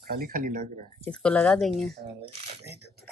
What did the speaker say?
खाली खाली लग रहा है। इसको लगा देंगे।